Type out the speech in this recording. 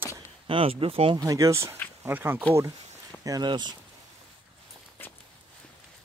Yeah, it's beautiful, I guess. Oh, it's kind of cold. Yeah, it is.